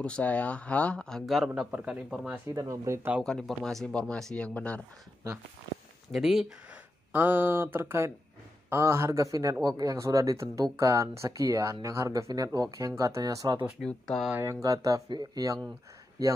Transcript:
Berusaha agar mendapatkan informasi dan memberitahukan informasi-informasi yang benar. Nah, jadi terkait harga fee network yang sudah ditentukan sekian, yang harga fee network yang katanya 100 juta, yang kata yang